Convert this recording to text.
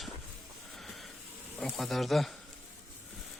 O kadar da.